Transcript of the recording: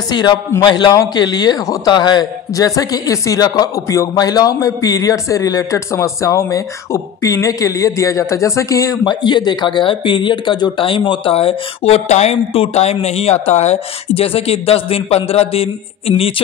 Syrup महिलाओं के लिए होता है। जैसे कि इस सिरप का उपयोग महिलाओं में पीरियड से रिलेटेड समस्याओं में पीने के लिए दिया जाता है। जैसे कि ये देखा गया है पीरियड का जो टाइम होता है वो time to time नहीं आता है, जैसे कि 10 दिन 15 दिन नीचे।